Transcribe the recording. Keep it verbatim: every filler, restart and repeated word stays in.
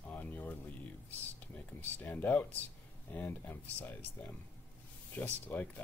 On your leaves to make them stand out and emphasize them, just like that.